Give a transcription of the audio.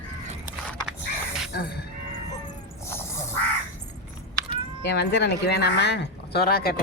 என் வஞ்சரம் அன்னைக்கு வேணாமா? சொரா கேட்ட.